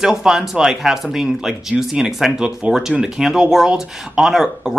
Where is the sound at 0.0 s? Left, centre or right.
Centre.